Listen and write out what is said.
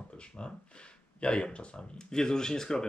Pyszne. Ja jem czasami. Wiedzą, że się nie skrobią.